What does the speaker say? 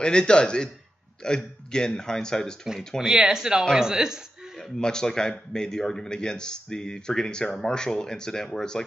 And it does. It again, hindsight is 20/20. Yes, it always is. Much like I made the argument against the Forgetting Sarah Marshall incident, where it's like,